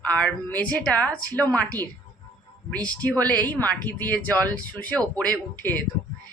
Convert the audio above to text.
আর মেঝেটা ছিল মাটির, বৃষ্টি হলেই মাটি দিয়ে জল শুষে ওপরে উঠে যেত।